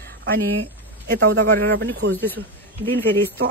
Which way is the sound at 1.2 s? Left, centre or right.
Right.